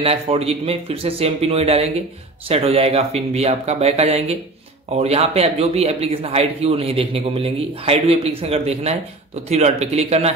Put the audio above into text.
है 4 डिजिट में, फिर से सेम पिन वही डालेंगे, सेट हो जाएगा पिन भी आपका। बैक आ जाएंगे और यहाँ पे आप जो भी एप्लीकेशन हाइड की वो नहीं देखने को मिलेंगी। हाइड हुई एप्लीकेशन अगर देखना है तो 3 डॉट पे क्लिक करना।